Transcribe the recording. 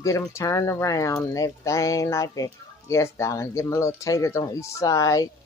Get them turned around and everything like that. Yes, darling. Give them a little taters on each side.